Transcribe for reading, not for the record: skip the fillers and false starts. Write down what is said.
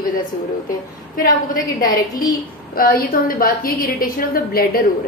वजह से हो रहे होते हैं। फिर आपको पता है कि डायरेक्टली, ये तो हमने बात की है कि irritation of the bladder हो रहा है।